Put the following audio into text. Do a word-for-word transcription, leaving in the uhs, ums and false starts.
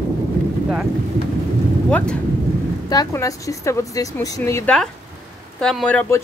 Так. Вот. Так у нас чисто вот здесь Мусина еда. Там мой рабочий.